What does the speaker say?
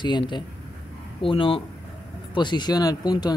Siguiente. Uno posiciona el punto.